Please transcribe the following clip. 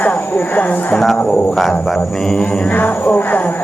อุกาสะ ณโอกาสบัดนี้ ณโอกาส